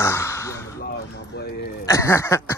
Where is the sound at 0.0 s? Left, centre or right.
Centre.